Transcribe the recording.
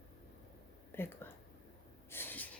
Beko.